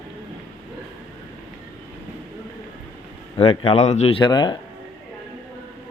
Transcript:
అదే కలర్ చూసారా?